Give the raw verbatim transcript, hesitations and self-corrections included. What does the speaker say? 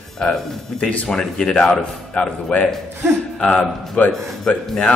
Uh, they just wanted to get it out of out of the way. Um, but but now.